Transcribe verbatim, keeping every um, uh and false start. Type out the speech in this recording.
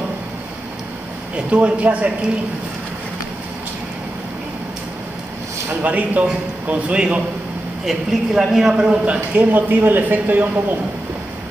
Estuvo en clase aquí Alvarito con su hijo. Explique la misma pregunta. ¿Qué motiva el efecto ion común?